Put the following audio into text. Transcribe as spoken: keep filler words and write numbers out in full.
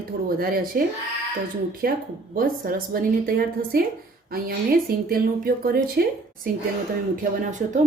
થોડું વધારે હશે તો જ મુઠિયા ખૂબ જ સરસ બનીને તૈયાર થશે. અહીંયા મેં સિંગ તેલનો ઉપયોગ કર્યો છે. સિંગ તેલનો તમે મુઠિયા બનાવશો તો.